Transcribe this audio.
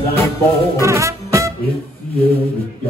I bought. It's the other.